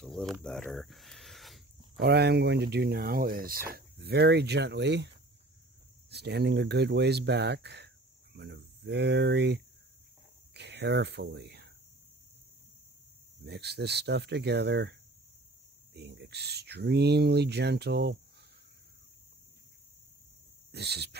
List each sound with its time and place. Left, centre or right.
0.0 s speech: centre
2.0 s speech: right
13.5 s speech: right
20.7 s speech: right